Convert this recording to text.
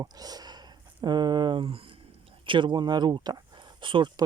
Червона рута. Сорт.